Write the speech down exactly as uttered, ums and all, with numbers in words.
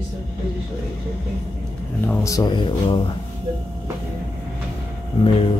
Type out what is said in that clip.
And also it will move.